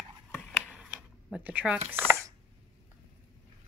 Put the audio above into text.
with the trucks.